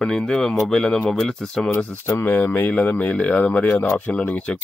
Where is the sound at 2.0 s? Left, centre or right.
Left.